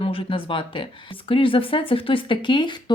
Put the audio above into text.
Можуть назвати. Скоріш за все, це хтось такий, хто